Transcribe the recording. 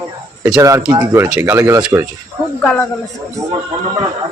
এছাড়া আর কি কি করেছে? গালিগালাজ করেছে? খুব গালাগালাজ করছে।